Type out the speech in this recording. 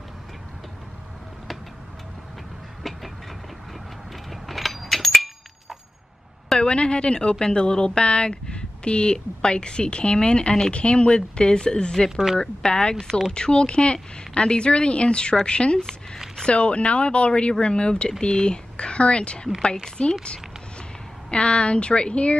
So I went ahead and opened the little bag the bike seat came in, and it came with this zipper bag, this little toolkit, and these are the instructions. So now I've already removed the current bike seat, and right here